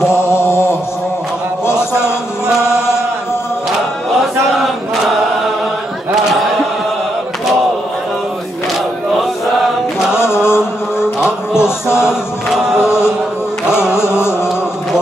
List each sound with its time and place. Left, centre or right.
0.0 s mantra: left
2.0 s chant: centre
9.2 s chant: centre
10.1 s mantra: left
11.5 s music: left
12.1 s chant: centre
13.9 s music: left